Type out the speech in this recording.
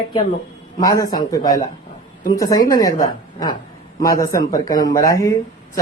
91. माझा सांगतोय पहिला, तुमचं सांगितलं ना एकदा. हा, माझा संपर्क नंबर आहे.